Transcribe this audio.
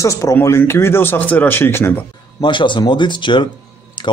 პრომო ლინკი ვიდეოს აღწერაში იქნება. მაშ ასე მოდით ჯერ.